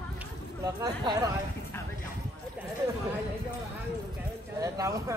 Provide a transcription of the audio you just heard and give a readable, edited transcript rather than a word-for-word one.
Lật nó rồi. Chạy bên ngoài vậy cho là ăn, còn chạy bên trong.